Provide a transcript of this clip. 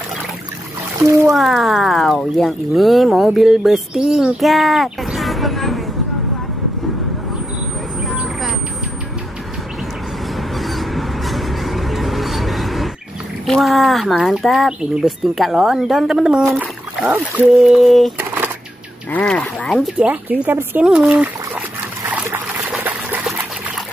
Wow, yang ini mobil bus tingkat. Wah, mantap. Ini bus tingkat London, teman-teman. Oke. Nah, lanjut ya, kita bersihkan ini.